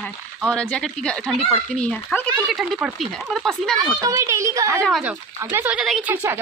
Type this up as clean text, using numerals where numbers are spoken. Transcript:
है और जैकेट की ठंडी पड़ती नहीं है, हल्की फुल्की ठंडी पड़ती है, मतलब पसीना नहीं होता। तो मैं डेली का आ जाओ, आ जाओ, आ जाओ। मैं सोचा था कि पीछे आ जाओ।